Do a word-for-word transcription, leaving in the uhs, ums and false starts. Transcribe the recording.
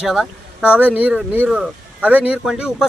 ಅದ. ನಾವೇ ನೀರು ನೀರು ಅವೇ ನೀರು ಕೊಂಡು ಉಪ.